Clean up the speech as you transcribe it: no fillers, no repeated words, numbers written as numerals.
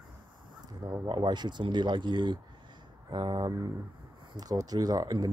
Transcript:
You know, why should somebody like you go through that in the